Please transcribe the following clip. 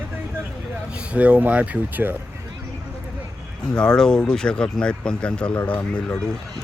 Save my future. झाडं ओरडू शकत नाहीत, पण त्यांचा लढा आम्ही लढू.